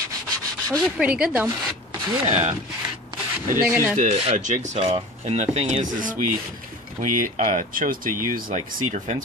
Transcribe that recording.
Those look pretty good though. Yeah. I just used a jigsaw, and the thing is we chose to use like cedar fence.